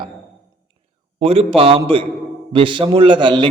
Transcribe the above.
ഒരു പാമ്പ് വിഷമുള്ളതല്ലെങ്കിൽ.